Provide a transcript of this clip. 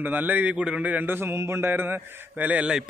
നല്ല രീതിയിൽ കൂടിയിട്ടുണ്ട്. 2 ദിവസം മുമ്പുണ്ടായിരുന്ന വിലയല്ല.